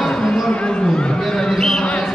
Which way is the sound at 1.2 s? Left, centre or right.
Centre.